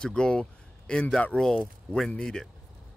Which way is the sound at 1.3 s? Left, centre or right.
Right.